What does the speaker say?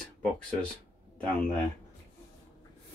Boxes down there.